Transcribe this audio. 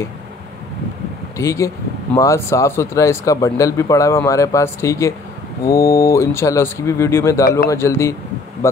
ठीक है, माल साफ़ सुथरा, इसका बंडल भी पड़ा हुआ हमारे पास, ठीक है, वो इंशाल्लाह उसकी भी वीडियो में डालूँगा जल्दी।